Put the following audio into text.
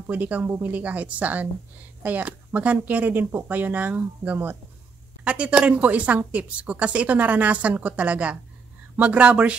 Pwede kang bumili kahit saan. Kaya mag-hand carry din po kayo ng gamot. At ito rin po isang tips ko kasi ito naranasan ko talaga. Mag-rubber.